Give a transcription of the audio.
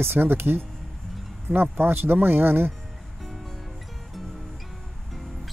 Sendo aqui na parte da manhã, né?